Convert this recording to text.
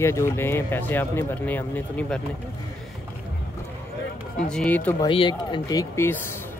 है, जो लें, पैसे आपने भरने, हमने तो नहीं भरने जी। तो भाई एक एंटीक पीस।